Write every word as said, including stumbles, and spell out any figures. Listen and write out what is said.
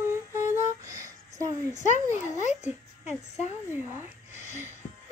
Sorry, sorry, I liked it. And sorry, right?